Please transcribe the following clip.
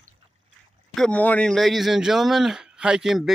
Good morning, ladies and gentlemen. Hiking Big.